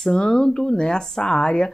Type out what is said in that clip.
Nessa área.